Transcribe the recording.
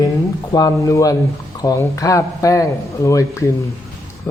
เห็นความนวลของคราบแป้งโรยพิมพ์